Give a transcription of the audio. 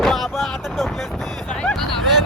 बाबा, आता टोकलेस ती.